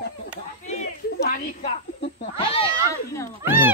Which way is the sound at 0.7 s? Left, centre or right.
Left.